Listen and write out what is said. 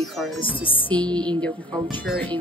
For us to see Indian culture in